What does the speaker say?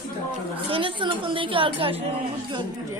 Senin sınıfındaki arkadaşların bu görünce.